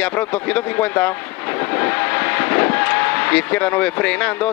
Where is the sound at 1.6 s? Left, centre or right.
Left.